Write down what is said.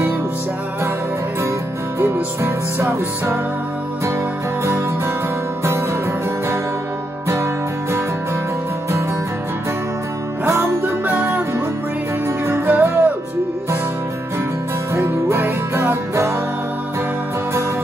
Hillside in the sweet summer sun. I'm the man who bring you roses, and you ain't got none.